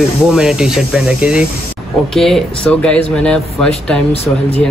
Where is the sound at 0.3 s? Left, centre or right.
Centre.